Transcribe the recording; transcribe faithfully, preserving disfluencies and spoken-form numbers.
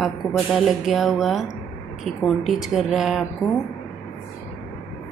आपको पता लग गया होगा कि कौन टीच कर रहा है आपको।